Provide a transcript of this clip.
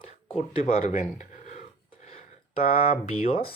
করতে পারবেন। তা বিয়স।